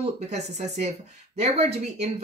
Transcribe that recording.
Because it's as if they're going to be